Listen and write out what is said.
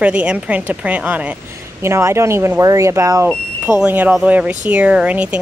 For the imprint to print on it. You know, I don't even worry about pulling it all the way over here or anything.